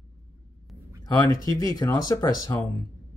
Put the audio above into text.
On your TV, you can also press home.